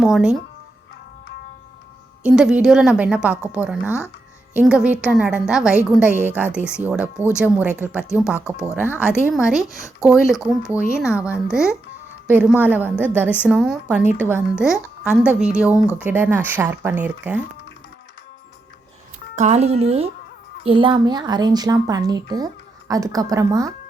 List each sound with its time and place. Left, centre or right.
0.0 s a woman's voice: centre
2.2 s a woman's voice: centre
19.4 s speech: right